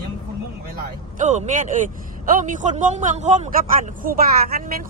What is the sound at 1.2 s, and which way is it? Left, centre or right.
Speech, right.